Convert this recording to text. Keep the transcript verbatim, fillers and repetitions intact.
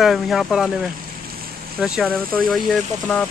यहाँ पर आने में, रशिया आने में। तो वही ये अपना।